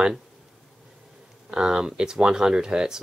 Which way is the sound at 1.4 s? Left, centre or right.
Centre.